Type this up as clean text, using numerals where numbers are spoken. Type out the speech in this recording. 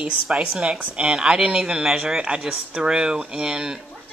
Spice mix, and I didn't even measure it. I just threw in